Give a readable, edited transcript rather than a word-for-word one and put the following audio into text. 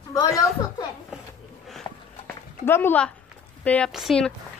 Molhou o seu tênis. Vamos lá ver a piscina.